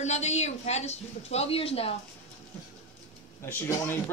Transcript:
Another year. We've had this for 12 years now. Now she don't want any.